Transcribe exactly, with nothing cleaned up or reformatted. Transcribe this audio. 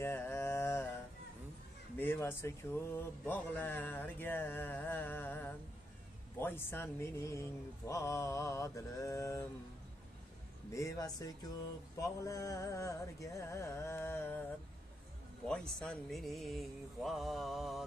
Mevasi ko'p bog'larga boysan mening vodilim, mevasi ko'p bog'larga boysan mening.